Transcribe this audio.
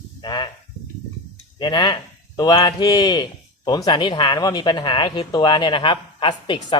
นะฮะ เนี่ยนะตัวที่ผมสันนิษฐานว่ามีปัญหาคือตัวเนี่ยนะครับพลาสติกส